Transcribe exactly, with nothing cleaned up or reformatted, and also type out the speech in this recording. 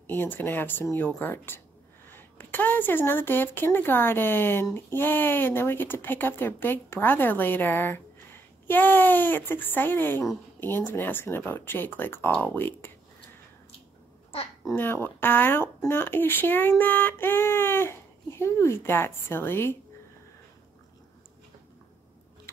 Ian's gonna have some yogurt because there's another day of kindergarten. Yay! And then we get to pick up their big brother later. Yay! It's exciting. Ian's been asking about Jake like all week. No, I don't know. Are you sharing that? Eh, you eat that, silly.